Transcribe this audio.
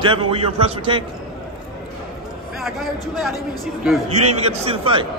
Devin, were you impressed with Tank? Man, I got here too late. I didn't even see the fight. You didn't even get to see the fight?